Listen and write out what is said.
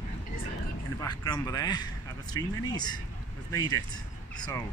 In the background there are the three minis. We've made it. So.